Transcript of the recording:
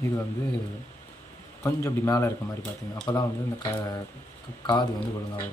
இது வந்து கொஞ்சம் இப்படி மேலே இருக்க மாதிரி பார்த்துங்க. அப்போ தான் வந்து இந்த காது வந்து ஒழுங்காக வரும்.